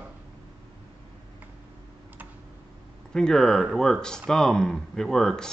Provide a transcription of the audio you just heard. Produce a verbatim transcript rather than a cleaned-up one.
Finger, it works. Thumb, it works.